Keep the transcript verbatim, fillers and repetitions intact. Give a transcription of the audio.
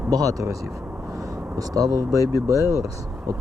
Багато разів. Поставив Baby Bailers. От.